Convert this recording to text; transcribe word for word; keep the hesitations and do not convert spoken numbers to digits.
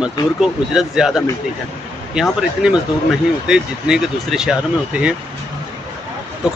मज़दूर को उजरत ज़्यादा मिलती है। यहाँ पर इतने मज़दूर नहीं होते जितने के दूसरे शहरों में होते हैं। तो।